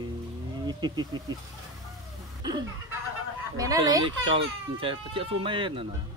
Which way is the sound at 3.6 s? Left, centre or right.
Centre.